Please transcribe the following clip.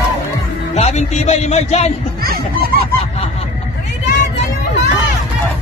Grabing tibay ni Marjan.